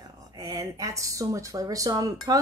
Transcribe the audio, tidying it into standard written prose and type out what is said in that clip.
And adds so much flavor. So I'm probably